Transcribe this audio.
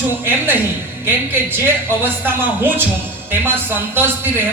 છું એમ નહીં, કેમ કે જે અવસ્થામાં હું છું તેમાં સંતોષથી રહેવા.